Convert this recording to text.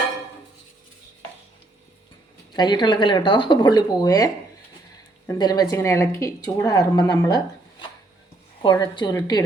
കൈയിട്ടിളക്കൽ കേട്ടോ, പൊള്ളി പോവേ. എന്തെങ്കിലും വെച്ചിങ്ങനെ ഇളക്കി ചൂടാറുമ്പം നമ്മൾ കുഴച്ചുരുട്ടി.